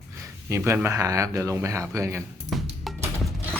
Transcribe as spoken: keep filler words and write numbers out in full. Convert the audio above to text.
มีเพื่อนมาหาครับ เดี๋ยวลงไปหาเพื่อนกัน